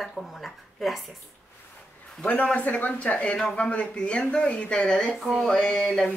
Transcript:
Comunas. Gracias. Bueno, Marcela Concha, nos vamos despidiendo y te agradezco la